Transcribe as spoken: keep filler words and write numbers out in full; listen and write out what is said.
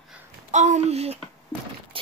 Um.